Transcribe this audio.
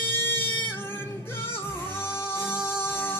Feeling good.